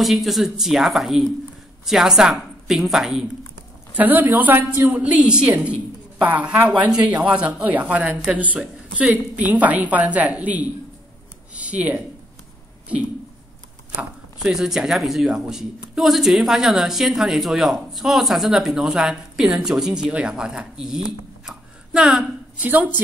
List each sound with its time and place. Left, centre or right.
0.0 s a woman's voice: centre
3.9 s a woman's voice: right
5.0 s a woman's voice: centre
11.5 s a sound: centre
14.4 s a woman's voice: centre
21.5 s a sound: centre
22.6 s a woman's voice: right